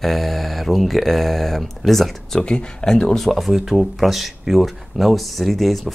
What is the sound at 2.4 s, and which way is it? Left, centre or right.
Speech, centre.